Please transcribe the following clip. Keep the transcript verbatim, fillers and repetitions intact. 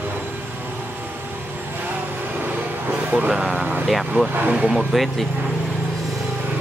Cốt là đẹp luôn, không có một vết gì.